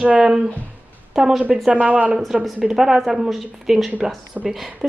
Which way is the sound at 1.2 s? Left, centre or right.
Centre.